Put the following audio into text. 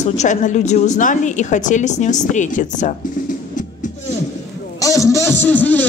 Случайно люди узнали и хотели с ним встретиться. Auch noch so viele.